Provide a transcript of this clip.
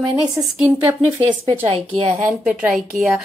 मैंने इसे स्किन पे, अपने फेस पे ट्राई किया, हैंड पे ट्राई किया।